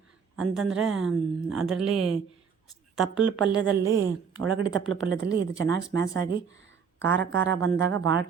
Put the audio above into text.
ಅಂತಂದರೆ ಅದರಲ್ಲಿ ತಪ್ಲು ಪಲ್ಯದಲ್ಲಿ, ಉಳ್ಳಾಗಡ್ಡಿ ತಪ್ಲು ಪಲ್ಯದಲ್ಲಿ ಇದು ಚೆನ್ನಾಗಿ ಸ್ಮ್ಯಾಶ್ ಆಗಿ ಖಾರ ಖಾರ ಬಂದಾಗ ಭಾಳ.